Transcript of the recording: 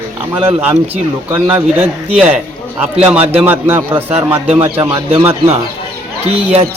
आम्हाला आमची लोकांना विनंती आहे आपल्या माध्यमातनं, प्रसार माध्यमाच्या माध्यमातनं की या.